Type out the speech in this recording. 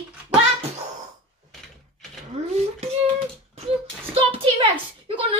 Stop, T-Rex! You're gonna